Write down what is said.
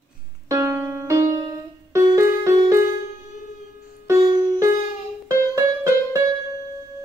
(no speech)